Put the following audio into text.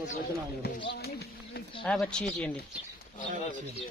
ایہہ وچھی جی ایہدی۔